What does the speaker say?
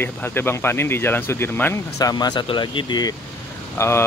Halte Bang Panin di Jalan Sudirman, sama satu lagi di